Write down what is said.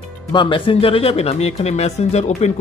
বা মেসেঞ্জারে যাবেন। আমি এখানে মেসেঞ্জার ওপেন।